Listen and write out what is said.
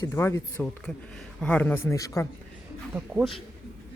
2%. Гарна знижка. Також.